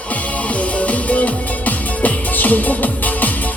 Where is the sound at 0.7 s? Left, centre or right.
Left.